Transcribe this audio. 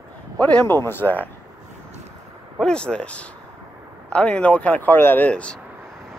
What emblem is that? What is this? I don't even know what kind of car that is.